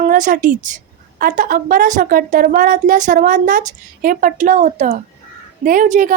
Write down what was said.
चांगल्यासाठीच. आता अकबरासकट दरबारातल्या सर्वांनाच हे पटलं होतं. देव जे.